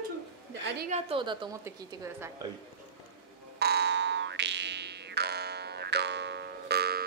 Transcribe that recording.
で、ありがとうだと思って聞いてください。はい。